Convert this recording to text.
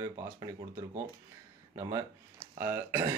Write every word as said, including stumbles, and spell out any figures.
Pass பண்ணி கொடுத்துருக்கோம் நம்ம.